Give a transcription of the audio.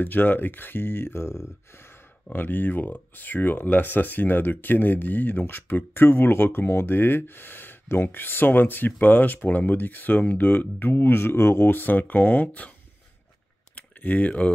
Déjà écrit un livre sur l'assassinat de Kennedy, donc je peux que vous le recommander. Donc 126 pages pour la modique somme de 12,50 €. Et